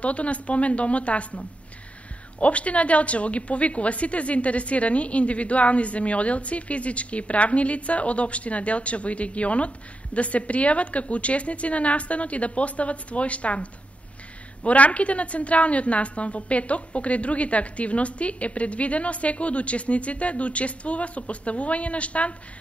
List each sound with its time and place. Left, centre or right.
0.0 s a woman's voice: left
2.4 s a woman's voice: left